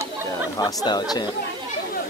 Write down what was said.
Hostile champ.